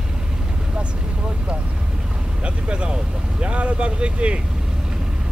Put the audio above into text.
Lass die Brücke. Das sieht besser aus. Ja, das war richtig.